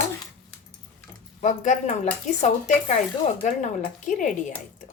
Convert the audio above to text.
ಒಗ್ಗರಣೆ ಅವಲಕ್ಕಿ, ಸೌತೆಕಾಯ್ದು ಒಗ್ಗರಣೆ ಅವಲಕ್ಕಿ ರೆಡಿ ಆಯಿತು.